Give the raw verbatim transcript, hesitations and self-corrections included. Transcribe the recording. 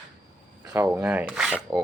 เข้าง่ายครับออก